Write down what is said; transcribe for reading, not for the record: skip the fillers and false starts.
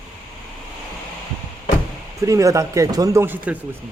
프리미어답게 전동 시트를 쓰고 있습니다.